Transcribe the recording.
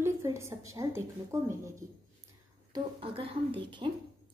Fully filled subshell देखने को मिलेगी। तो अगर हम देखें।